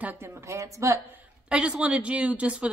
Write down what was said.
Tucked in my pants. But I just wanted you, just for